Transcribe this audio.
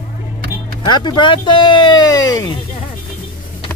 Happy birthday!